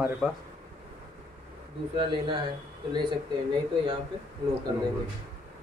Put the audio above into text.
हमारे पास। दूसरा लेना है तो ले सकते हैं, नहीं तो यहाँ पे नो कर देंगे।